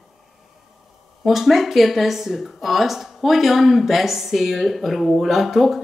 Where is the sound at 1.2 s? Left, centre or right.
Centre.